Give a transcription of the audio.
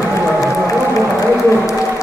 Un aplauso para ellos.